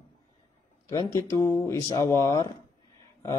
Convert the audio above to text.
22 is our